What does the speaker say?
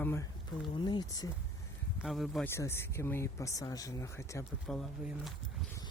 Полуниці. А ви бачили, скільки ми її посаджено, хоча б половину.